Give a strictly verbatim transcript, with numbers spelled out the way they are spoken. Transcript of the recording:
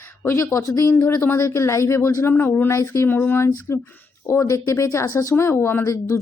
ওই যে কতদিন ধরে তোমাদেরকে লাইভে বলছিলাম না, অরুণ আইসক্রিম, অরুণ আইসক্রিম, ও দেখতে পেয়েছে আসার সময়। ও আমাদের দু।